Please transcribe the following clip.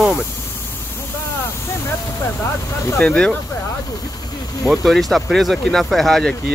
Não dá 100 metros pro pedágio, o cara Entendeu? Tá preso na ferragem, o risco de Motorista preso aqui na ferragem aqui.